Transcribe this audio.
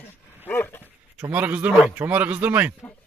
Çomarı kızdırmayın. Çomarı kızdırmayın.